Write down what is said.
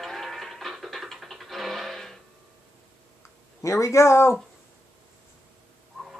Here we go.